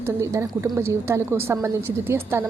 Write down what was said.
ధన కుటుంబ జీవితాలకు సంబంధించి ద్వితీయ స్థానం.